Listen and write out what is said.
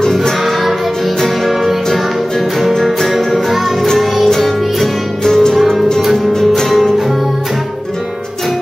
มาและดีด้วยกัน ได้ไหมแค่เพียงหนึ่งคำ ว่ารักหรือเปล่า